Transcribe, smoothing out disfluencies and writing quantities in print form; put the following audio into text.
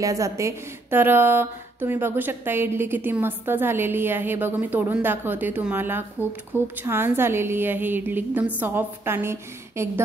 जाते. तर तुम्ही बघू शकता इडली किती मस्त झालेली आहे. बघू, मी तोडून दाखवते तुम्हाला. खूप खूप छान झालेली आहे इडली, एकदम सॉफ्ट आणि एकदम.